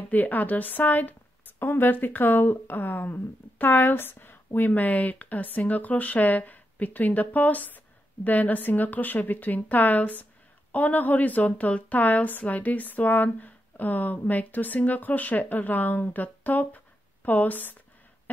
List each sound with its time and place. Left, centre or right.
0.1 s speech: left